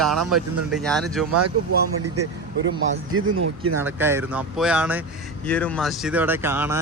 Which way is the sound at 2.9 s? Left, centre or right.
Right.